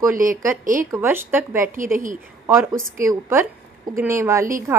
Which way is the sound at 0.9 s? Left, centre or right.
Centre.